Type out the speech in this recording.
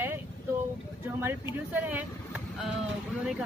तो जो हमारे प्रोड्यूसर हैं उन्होंने कहा।